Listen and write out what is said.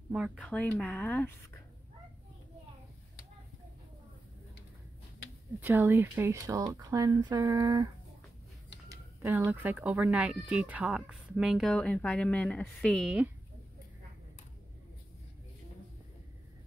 More clay mask. Jelly facial cleanser. Then it looks like overnight detox, mango and vitamin C.